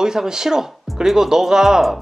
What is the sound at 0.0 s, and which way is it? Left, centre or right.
Speech, centre.